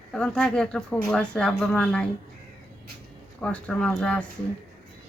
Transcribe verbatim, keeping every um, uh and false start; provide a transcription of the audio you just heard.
এখন থাকে একটা ফুবু আছে, আব্বা মা নাই, কষ্টের মাঝে আছি।